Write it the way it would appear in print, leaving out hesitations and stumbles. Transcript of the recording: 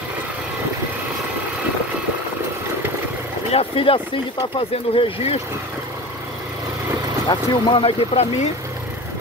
Minha filha Cindy está fazendo o registro. Tá filmando aqui pra mim.